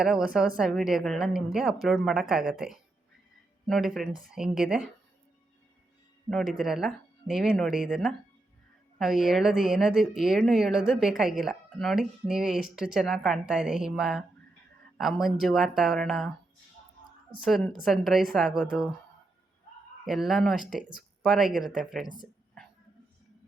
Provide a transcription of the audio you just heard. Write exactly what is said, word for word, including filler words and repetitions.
ಥರ ಹೊಸ ಹೊಸ ವೀಡಿಯೋಗಳನ್ನ ನಿಮಗೆ ಅಪ್ಲೋಡ್ ಮಾಡೋಕ್ಕಾಗತ್ತೆ. ನೋಡಿ ಫ್ರೆಂಡ್ಸ್, ಹಿಂಗಿದೆ ನೋಡಿದ್ರಲ್ಲ, ನೀವೇ ನೋಡಿ ಇದನ್ನು. ನಾವು ಹೇಳೋದು ಏನದು ಏನು ಹೇಳೋದು ಬೇಕಾಗಿಲ್ಲ. ನೋಡಿ ನೀವೇ ಎಷ್ಟು ಚೆನ್ನಾಗಿ ಕಾಣ್ತಾ ಇದೆ ಹಿಮ, ಆ ಮಂಜು ವಾತಾವರಣ, ಸನ್ ಸನ್ರೈಸ್ ಆಗೋದು ಎಲ್ಲನೂ ಅಷ್ಟೇ ಸೂಪರಾಗಿರುತ್ತೆ ಫ್ರೆಂಡ್ಸ್.